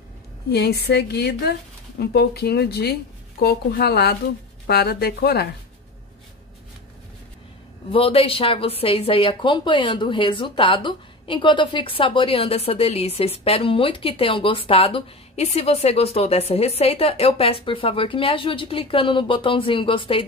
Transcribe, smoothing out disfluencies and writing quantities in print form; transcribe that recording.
E em seguida, um pouquinho de coco ralado para decorar. Vou deixar vocês aí acompanhando o resultado enquanto eu fico saboreando essa delícia. Espero muito que tenham gostado. E se você gostou dessa receita, eu peço por favor que me ajude clicando no botãozinho gostei.